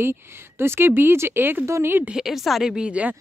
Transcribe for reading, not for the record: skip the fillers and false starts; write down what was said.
तो इसके बीज एक दो नहीं, ढेर सारे बीज हैं।